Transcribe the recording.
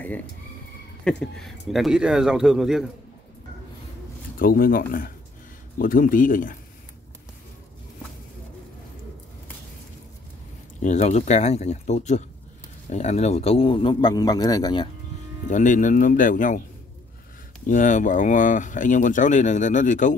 Mình đang ít rau thơm thôi tiếc. Cấu mấy ngọn này, mỗi thứ một tí cả nhà. Rau diếp cá cả nhà, tốt chưa? Đấy, ăn đến đâu phải cấu nó bằng cái này cả nhà, cho nên nó đều nhau. Như bảo anh em con cháu đây là người ta nó thì cấu.